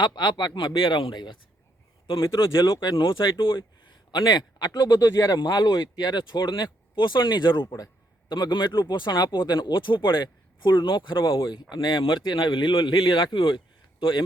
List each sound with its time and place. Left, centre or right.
0.0 s speech: left
2.6 s speech: left
3.0 s speech: left
4.1 s speech: left
5.4 s speech: left
11.7 s speech: left